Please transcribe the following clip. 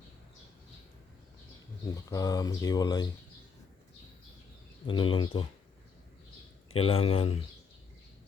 Baka maghiwalay. Ano lang to. Kailangan.